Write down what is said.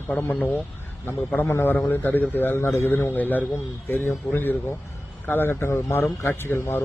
படம் பண்ணுவோம். நமக்கு படம் பண்ண வரவங்களையும் தடுக்கிறதுக்கு வேலை நடக்குதுன்னு உங்கள் எல்லாருக்கும் தெரியும், புரிஞ்சிருக்கும். காலகட்டங்கள் மாறும், காட்சிகள் மாறும்.